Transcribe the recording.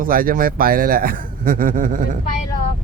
งสัยจะไม่ไปเลยแหละ ไม่ไปหรอก